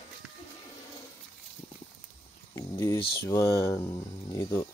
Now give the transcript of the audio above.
This one, etu.